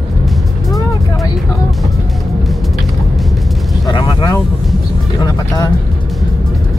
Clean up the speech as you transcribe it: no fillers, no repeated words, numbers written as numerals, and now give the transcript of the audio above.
Oh, caballito. Estará amarrado, se me tira una patada.